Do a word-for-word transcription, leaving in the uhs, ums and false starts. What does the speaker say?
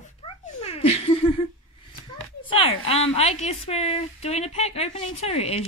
So, um, I guess we're doing a pack opening too, as